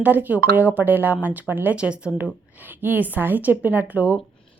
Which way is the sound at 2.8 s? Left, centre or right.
Right.